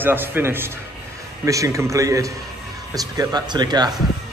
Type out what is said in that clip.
That's finished. Mission completed. Let's get back to the gaff.